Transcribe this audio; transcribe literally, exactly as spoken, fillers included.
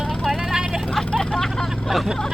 ข่อยละลายเลย.